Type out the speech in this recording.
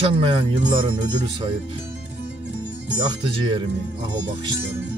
Yaşanmayan yılların ödülü sayıp yaktı ciğerimi ah o bakışların.